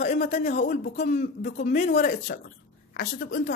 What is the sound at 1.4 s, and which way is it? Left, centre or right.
Speech, left.